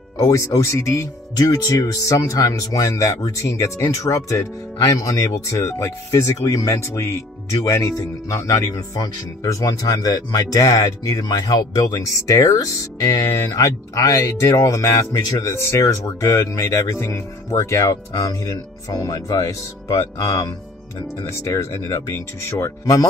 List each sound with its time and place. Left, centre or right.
0.2 s speech: left
1.3 s speech: left
12.3 s speech: left
17.0 s speech: left